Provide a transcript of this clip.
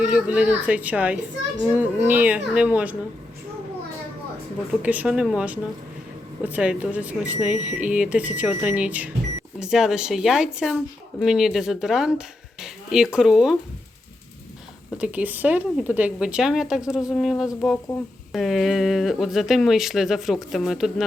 Улюблений цей чай. Ні, не можна. Чого не можна? Бо поки що не можна. Оцей дуже смачний. І 1001 ніч. Взяли ще яйця, мені дезодорант, ікру. Отакий сир. І тут якби джем, я так зрозуміла, збоку. От за тим ми йшли за фруктами. Тут на